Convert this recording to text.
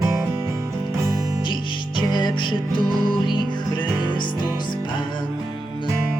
Dziś Cię przytuli Chrystus Pan.